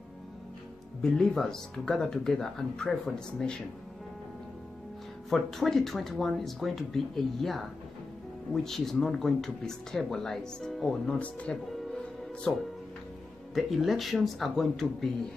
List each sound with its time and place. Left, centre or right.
1.0 s speech: centre
5.3 s speech: centre
8.6 s speech: centre
11.1 s speech: left
13.6 s speech: centre